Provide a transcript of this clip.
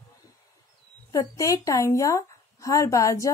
प्रत्येक टाइम या हर बार जब।